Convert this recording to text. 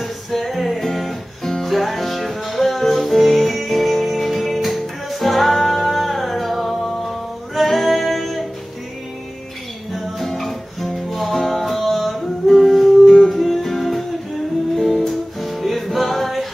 Say that you love me, 'cause I already know. What would you do if my